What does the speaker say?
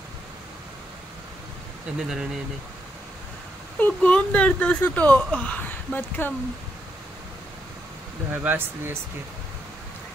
এনে ধরে, এনে, এনে। ঘুম ধরতেছে তো, ভাত খাম। ভাই, বাস লিয়ে আজকে।